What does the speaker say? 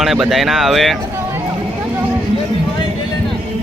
અને બધાયના હવે.